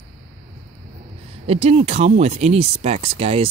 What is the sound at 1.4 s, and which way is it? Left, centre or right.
Speech, right.